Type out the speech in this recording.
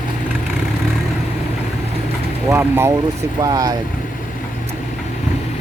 ว่าเมารู้สึกว่า